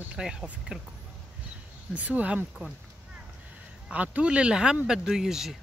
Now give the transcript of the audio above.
تريحوا فكركم، نسوا همكم. عطول الهم بده يجي.